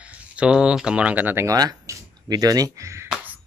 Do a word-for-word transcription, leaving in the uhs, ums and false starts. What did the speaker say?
So kamu orang kena tengok lah video ni.